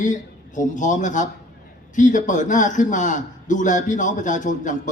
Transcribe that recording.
ผมพร้อมแล้วครับ ที่จะเปิดหน้าขึ้นมาดูแลพี่น้องประชาชนอย่าง